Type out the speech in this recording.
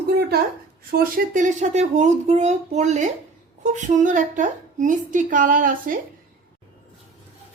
গুঁড়োটা সর্ষের তেলের সাথে হলুদ গুঁড়ো পড়লে খুব সুন্দর একটা মিষ্টি কালার আসে।